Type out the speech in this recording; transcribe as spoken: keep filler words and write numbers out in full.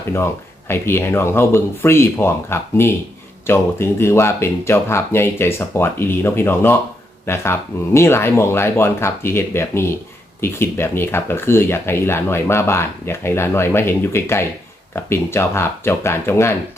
พี่น้องให้พี่ให้น้องเฮาเบิ่งฟรีพร้อมครับ นี่เจ้าถึงถือว่าเป็นเจ้าภาพใหญ่ใจสปอร์ตอีหลีเนาะพี่น้องเนาะนะครับอืมมีหลายหมองหลายบอนครับที่เฮ็ดแบบนี้ที่คิดแบบนี้ครับก็คืออยากให้อีหลาน้อยมาบ้าน อยากให้อีหลาน้อยมาเห็นอยู่ใกล้ๆกับเป็นเจ้าภาพเจ้าการเจ้างาน